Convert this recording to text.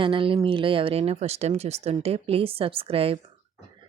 ఛానల్ని మీలో ఎవరైనా ఫస్ట్ టైం చూస్తుంటే ప్లీజ్ సబ్స్క్రైబ్.